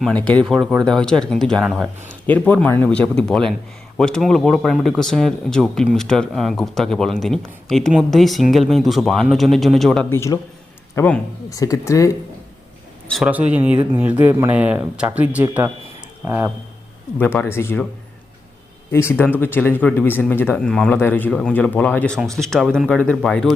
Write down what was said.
মানে carry forward করে দেওয়া হয়েছে, আর কিন্তু জানানো হয়। এরপর মাননীয় বিচারপতি বলেন, West Bengal board of primary এডুকেশনের যে উকিল মিস্টার গুপ্তাকে বলেন তিনি, ইতিমধ্যেই সিঙ্গেল বেঞ্চ 252 জনের জন্য যে অর্ডার দিয়েছিল এবং সেক্ষেত্রে সরাসরি যে নির্দেশ মানে চাকরির যে একটা ব্যাপার এসেছিলো, এই সিদ্ধান্তকে চ্যালেঞ্জ করে ডিভিশন বেঞ্চে মামলা দায়ের হয়েছিল এবং যেটা বলা হয় যে সংশ্লিষ্ট আবেদনকারীদের বাইরেও।